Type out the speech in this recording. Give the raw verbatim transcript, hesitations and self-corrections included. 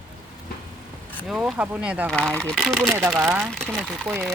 요 화분에다가 이게 풀분에다가 심어줄 거예요.